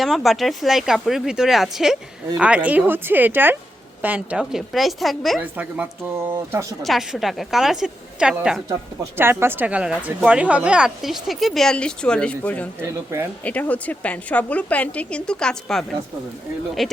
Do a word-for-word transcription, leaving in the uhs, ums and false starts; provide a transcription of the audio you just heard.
জামা বাটারফ্লাই কাপড়ের ভিতরে আছে। আর এই হচ্ছে এটার প্যান্টটা। ওকে, প্রাইস থাকবে প্রাইস থাকে মাত্র চারশো টাকা। চারশো টাকা। কালার আছে চারটা, চারটে পাঁচটা। চার পাঁচটা কালার আছে। বডি হবে আটত্রিশ থেকে বিয়াল্লিশ চুয়াল্লিশ পর্যন্ত। এই হলো প্যান্ট। এটা হচ্ছে প্যান্ট, সবগুলো প্যান্টে কিন্তু কাজ পাবেন। কাজ পাবেন। এই হলো। এটা।